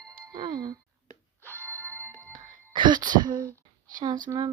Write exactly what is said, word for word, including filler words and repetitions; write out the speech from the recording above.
Yani. Kötü. Şansıma.